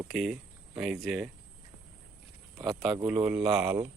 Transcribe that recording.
কি এই যে পাতাগুলো লাল।